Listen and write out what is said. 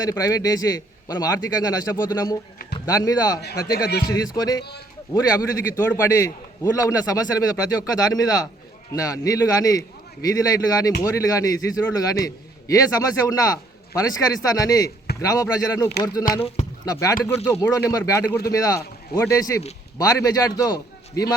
Private చేసి మనం ఆర్థికంగా నష్టపోతున్నాము. దాని మీద ప్రత్యేక దృష్టి తీసుకొని ఊరి అభివృద్ధికి తోడ్పడి ఊర్లో ఉన్న సమస్యల మీద ప్రతి ఒక్క దాని మీద నీళ్లు కానీ, వీధి లైట్లు కానీ, మోరీలు కానీ, సీసీ రోడ్లు కానీ ఏ సమస్య ఉన్నా పరిష్కరిస్తానని గ్రామ ప్రజలను కోరుతున్నాను. నా బ్యాట్ గుర్తు 3వ నెంబర్ బ్యాట్ గుర్తు మీద ఓటేసి భారీ మెజార్టీతో భీమా.